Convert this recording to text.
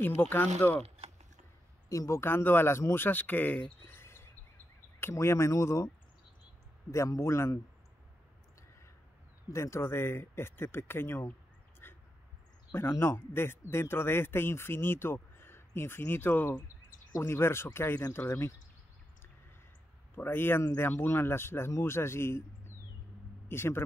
Invocando a las musas que muy a menudo deambulan dentro de este pequeño, bueno, no, dentro de este infinito, infinito universo que hay dentro de mí. Por ahí deambulan las musas y siempre